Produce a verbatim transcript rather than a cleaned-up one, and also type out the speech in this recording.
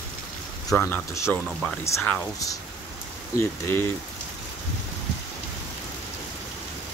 Try not to show nobody's house. You dig?